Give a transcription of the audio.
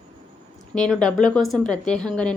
నేను డబ్బుల కోసం ప్రత్యేకంగా నేను.